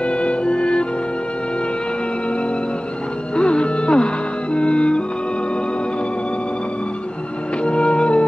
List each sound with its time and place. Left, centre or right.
0.0 s music: left
3.3 s music: left
7.6 s music: left